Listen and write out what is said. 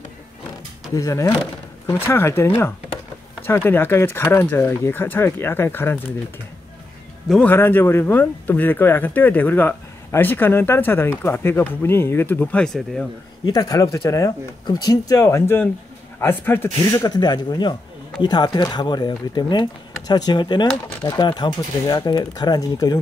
되잖아요. 그러면 차가 갈 때는요. 차가 갈 때는 약간 가라앉아요. 이게 차가 이렇게 약간 가라앉습니다. 이렇게. 너무 가라앉아 버리면 또 문제 될까 봐 약간 떼야 돼요. 그리고 RC카는 다른 차 다르고 앞에가 부분이 이게 또 높아 있어야 돼요. 이게 딱 달라붙었잖아요. 그럼 진짜 완전 아스팔트 대리석 같은 데 아니군요. 이 다 앞에가 다 버려요. 그렇기 때문에 차 주행할 때는 약간 downforce 되게 약간 가라앉으니까 이 정도.